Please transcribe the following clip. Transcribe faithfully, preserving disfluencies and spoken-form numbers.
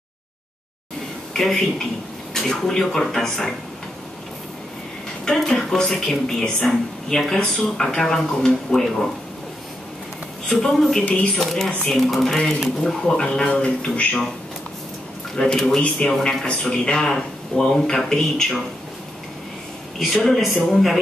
Graffiti, de Julio Cortázar. Tantas cosas que empiezan y acaso acaban como un juego. Supongo que te hizo gracia encontrar el dibujo al lado del tuyo. Lo atribuiste a una casualidad o a un capricho. Y solo la segunda vez.